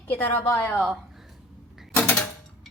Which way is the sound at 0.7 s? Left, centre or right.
Centre.